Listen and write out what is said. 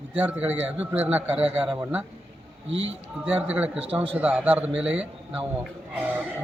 ವಿದ್ಯಾರ್ಥಿಗಳಿಗೆ ಅಭಿಪ್ರೇರಣಾ ಕಾರ್ಯಾಗಾರವನ್ನು ಈ ವಿದ್ಯಾರ್ಥಿಗಳ ಕಲಿಕಾಂಶದ ಆಧಾರದ ಮೇಲೆಯೇ ನಾವು.